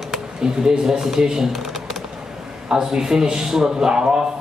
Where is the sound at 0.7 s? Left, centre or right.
Centre.